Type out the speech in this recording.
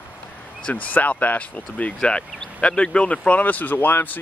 It's in South Asheville to be exact. That big building in front of us is a YMCA.